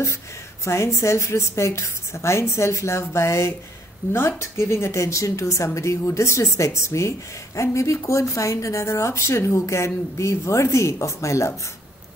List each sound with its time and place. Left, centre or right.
0.7 s a woman's voice: left